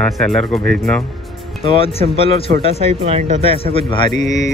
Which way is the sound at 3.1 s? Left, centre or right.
Right.